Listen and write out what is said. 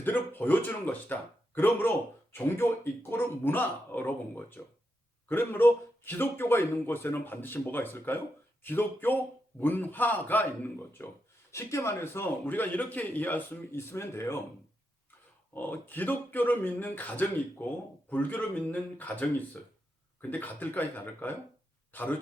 그대로 보여주는 것이다. 그러므로 종교 이꼬르 문화로 본 거죠. 그러므로 기독교가 있는 곳에는 반드시 뭐가 있을까요? 기독교 문화가 있는 거죠. 쉽게 말해서 우리가 이렇게 이해할 수 있으면 돼요. 기독교를 믿는 가정이 있고 불교를 믿는 가정이 있어요. 근데 같을까요? 다를까요? 다르죠.